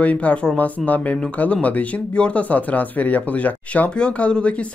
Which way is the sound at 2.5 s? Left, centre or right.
Left.